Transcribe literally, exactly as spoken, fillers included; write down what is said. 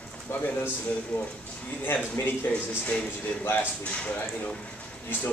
Bobby, I noticed that, well, you didn't have as many carries this game as you did last week, but I, you know, you still.